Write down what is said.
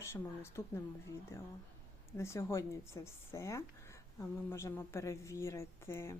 В наступному відео. На сьогодні це все. Ми можемо перевірити.